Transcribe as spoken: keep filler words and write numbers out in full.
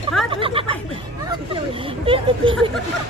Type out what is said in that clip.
Ha? twenty-five.